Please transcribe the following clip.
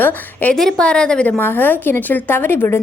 எதிர்பாராத விதமாக கிணற்றில் தவறி விழுந்து.